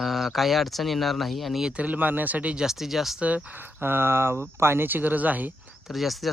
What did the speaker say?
काही अडचण येणार नाही. आणि एथरेल मारण्यासाठी जास्तीत जास्त पाण्याची गरज आहे, तर जास्तीत जास्त.